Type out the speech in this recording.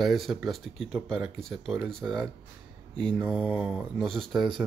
Ese plastiquito para que se atore el sedal y no se esté.